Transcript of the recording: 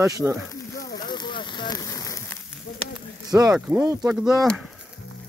Так, ну тогда.